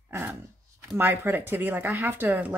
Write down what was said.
my productivity. Like I have to